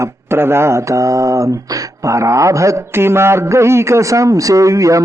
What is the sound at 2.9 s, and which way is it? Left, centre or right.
Speech, right.